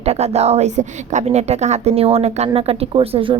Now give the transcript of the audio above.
টাকা দেওয়া হয়েছে। কাবিনের টাকা হাতে নিয়ে অনেক কান্নাকাটি করছে।